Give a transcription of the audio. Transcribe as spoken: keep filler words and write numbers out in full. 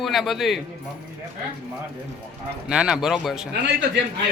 ને બધું. ના ના, બરોબર છે. ના ના, એ તો જેમ.